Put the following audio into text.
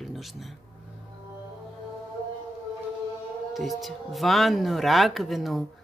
Нужно. То есть ванну, раковину.